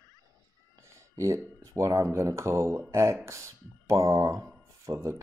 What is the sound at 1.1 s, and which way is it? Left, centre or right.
Speech, right.